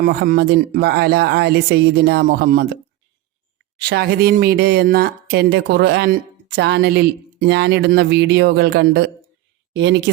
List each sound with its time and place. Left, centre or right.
0.0 s speech: right
3.8 s speech: right